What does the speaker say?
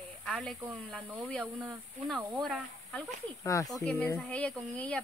Hable con la novia una hora, algo así. Así o que mensajee con ella.